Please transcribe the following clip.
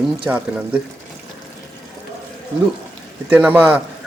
ಎಂಚ ಆತನಂದು. ಉಂದು ಇತ್ತೆ ನಮ್ಮ.